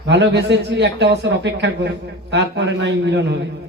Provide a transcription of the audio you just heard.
ভালোবেসেছি, একটা বছর অপেক্ষা করো, তারপরে নাই মিলন হবে।